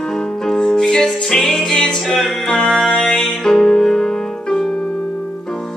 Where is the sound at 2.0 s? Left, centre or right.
Centre.